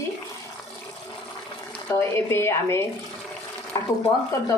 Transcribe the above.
ତ ଏବେ ଆମେ ଆକୁ ବନ୍ଦ କରିଦେବା।